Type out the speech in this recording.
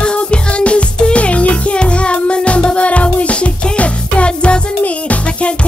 I hope you understand. You can't have my number, but I wish you can. That doesn't mean I can't.